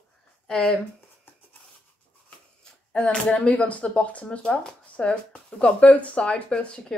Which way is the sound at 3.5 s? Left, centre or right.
Left.